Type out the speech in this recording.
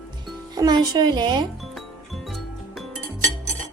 Hemen şöyle.